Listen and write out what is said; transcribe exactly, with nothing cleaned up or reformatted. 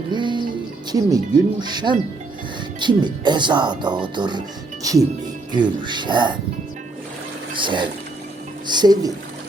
Kimi gün şen, kimi eza dağıtır, kimi gülşen. Sev, sevil.